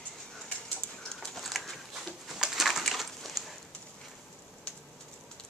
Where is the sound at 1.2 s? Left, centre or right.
Centre.